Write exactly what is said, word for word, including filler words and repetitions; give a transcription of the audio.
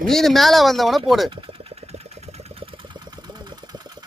மீன் மேலே வந்தவொடனே போடு.